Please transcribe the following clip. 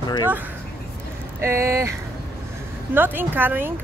Maria? Not in canoeing.